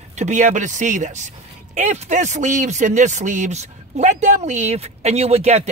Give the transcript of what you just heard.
to be able to see this. If this leaves and this leaves, let them leave and you would get